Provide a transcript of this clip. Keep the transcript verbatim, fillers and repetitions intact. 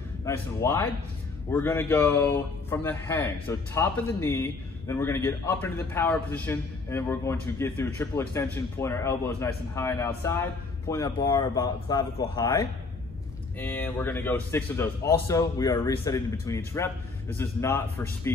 Nice and wide. We're gonna go from the hang, so top of the knee, then we're gonna get up into the power position, and then we're going to get through triple extension, pulling our elbows nice and high and outside, pulling that bar about clavicle high, and we're gonna go six of those. Also, we are resetting in between each rep. This is not for speed.